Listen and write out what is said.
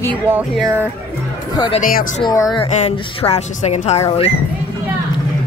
Wall here, put a dance floor, and just trash this thing entirely.